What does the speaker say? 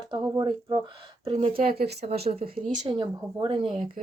Говорить про прийняття якихось важливих рішень, обговорення яких.